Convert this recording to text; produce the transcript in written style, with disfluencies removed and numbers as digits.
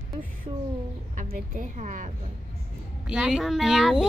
Chuchu, a beterraba. E o?